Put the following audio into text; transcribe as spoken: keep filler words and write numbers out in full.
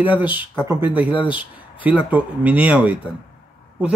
εκατόν πενήντα χιλιάδες φύλλα το μηνιαίο ήταν. Που